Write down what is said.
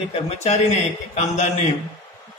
કર્મચારીને કે કામદારને.